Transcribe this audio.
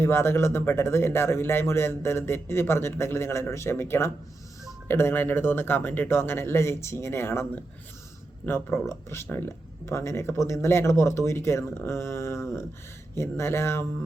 വിവാദങ്ങളിലൊന്നും പെടരുത്. എന്റെ അറിവില്ലായ്മ എന്തെങ്കിലും തെറ്റി പറഞ്ഞിട്ടുണ്ടെങ്കിൽ നിങ്ങൾ എന്നോട് ക്ഷമിക്കണം കേട്ടോ. നിങ്ങൾ എന്റെ അടുത്ത് വന്ന് കമൻറ്റ് ഇട്ടോ, അങ്ങനെയല്ല ചേച്ചി ഇങ്ങനെയാണെന്ന്, നോ പ്രോബ്ലം, പ്രശ്നമില്ല. അപ്പോൾ അങ്ങനെയൊക്കെ പോകുന്നു. ഇന്നലെ ഞങ്ങൾ പുറത്ത് പോയിരിക്കുമായിരുന്നു. ഇന്നലെ.